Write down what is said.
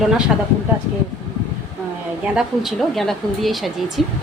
না সাদা ফুলটা, আজকে গাঁদা ফুল ছিল, গাঁদা ফুল দিয়েই সাজিয়েছি।